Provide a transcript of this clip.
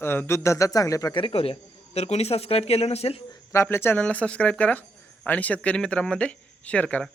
दूधधंदा चांगल्या प्रकारे करूया. तर कोणी सबस्क्राईब केलं नसेल तर आपल्या चॅनलला सबस्क्राईब करा आणि शेतकरी मित्रांमध्ये शेअर करा.